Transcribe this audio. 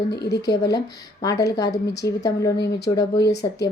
ఇది కేవలం మాటలు కాదు, మీ జీవితంలోని మీరు చూడబోయే సత్యం.